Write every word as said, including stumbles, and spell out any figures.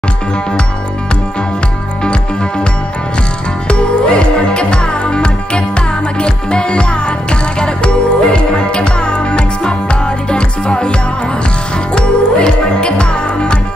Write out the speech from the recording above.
Ooh, ma che va, ma che va, ma che bella. Can I get a ooh, ma che va, makes my body dance for ya. Ooh, ma che va, ma.